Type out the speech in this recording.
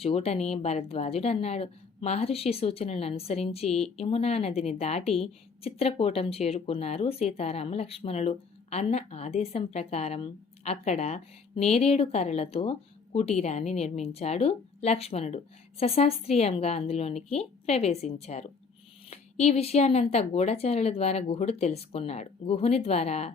చోటని భరద్వాజుడు అన్నాడు. మహర్షి సూచనలను అనుసరించి యమునా నదిని దాటి చిత్రకూటం చేరుకున్నారు సీతారామ లక్ష్మణులు. అన్న ఆదేశం ప్రకారం అక్కడ నేరేడు కర్రలతో కుటీరాన్ని నిర్మించాడు లక్ష్మణుడు. సశాస్త్రీయంగా అందులోనికి ప్రవేశించారు. ఈ విషయాన్నంతా గూఢచారుల ద్వారా గుహుడు తెలుసుకున్నాడు. గుహుని ద్వారా.